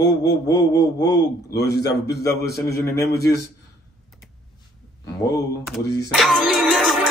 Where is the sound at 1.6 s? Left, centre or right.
Left.